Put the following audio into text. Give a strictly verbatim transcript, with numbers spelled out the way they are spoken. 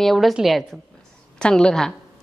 एवढंच लिहायचं, चांगलं राहा.